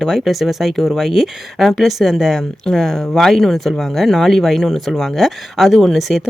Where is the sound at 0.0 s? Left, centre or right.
Centre.